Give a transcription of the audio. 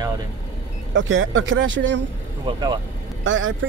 Okay, can I ask your name? Rubalcaba. I